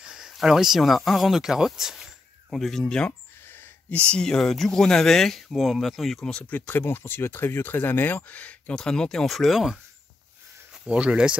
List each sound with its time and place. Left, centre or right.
0.0 s speech: centre
3.1 s a sound: left
4.0 s speech: centre
6.4 s speech: left
8.7 s speech: centre
10.9 s speech: centre